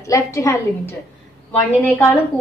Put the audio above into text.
Left hand limit വണ്ണിനേക്കാളും.